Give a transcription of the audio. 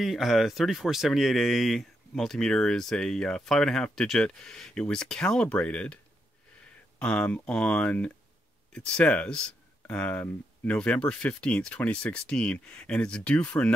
3478A multimeter is a 5.5 digit. It was calibrated on, it says, November 15th, 2016, and it's due for